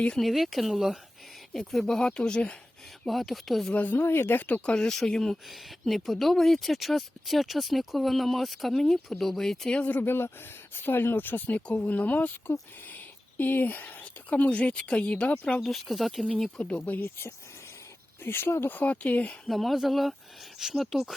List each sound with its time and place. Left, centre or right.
0.2 s speech: centre
3.1 s speech: centre
3.7 s speech: left
4.0 s speech: left
4.4 s speech: left
4.7 s speech: centre
9.7 s speech: left
10.0 s speech: left
13.4 s speech: left
15.6 s speech: centre
16.7 s speech: left
17.0 s speech: left
18.8 s speech: left
19.5 s speech: centre